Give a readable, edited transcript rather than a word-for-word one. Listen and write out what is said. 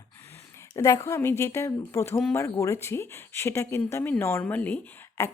তো দেখো, আমি যেটা প্রথমবার গড়েছি সেটা কিন্তু আমি নর্মালি।